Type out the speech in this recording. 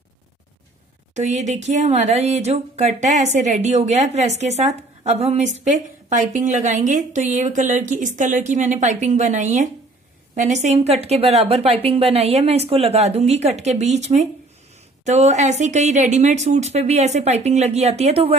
तो ये देखिए हमारा ये जो कट है ऐसे रेडी हो गया है प्रेस के साथ। अब हम इस पे पाइपिंग लगाएंगे। तो ये कलर की, इस कलर की मैंने पाइपिंग बनाई है, मैंने सेम कट के बराबर पाइपिंग बनाई है। मैं इसको लगा दूंगी कट के बीच में। तो ऐसे कई रेडीमेड सूट्स पे भी ऐसे पाइपिंग लगी आती है, तो वो